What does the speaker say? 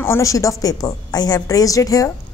On a sheet of paper. I have traced it here.